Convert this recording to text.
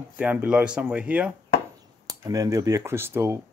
Down below somewhere here, and then there'll be a crystal.